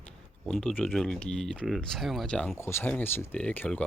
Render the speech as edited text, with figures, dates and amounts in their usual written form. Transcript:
온도 조절기를 사용하지 않고 사용했을 때의 결과.